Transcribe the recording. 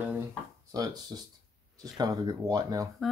So it's just kind of a bit white now.